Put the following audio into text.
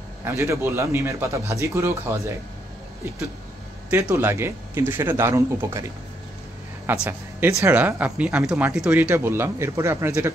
আমি যেটা বললাম, নিমের পাতা ভাজি করেও খাওয়া যায়, একটু তেতো লাগে কিন্তু সেটা দারুণ উপকারী। আচ্ছা, এছাড়া আমি তো মাটি তৈরিটা বললাম, এরপরে আপনারা যেটা